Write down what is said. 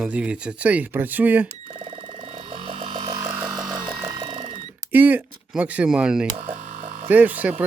Дивіться, це їх працює. І максимальний. Теж все працює.